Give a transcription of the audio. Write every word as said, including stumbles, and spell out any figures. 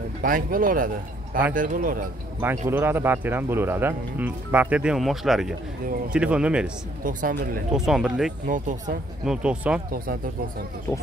Bank bo'laveradi. Barter bo'laveradi. Bank bo'laveradi, barter ham bo'laveradi. Barter demak moshlariga. Telefon nomeringiz? to'qson birlik. to'qson birlik. nol to'qson. nol to'qson. to'qson to'rt to'qson to'rt.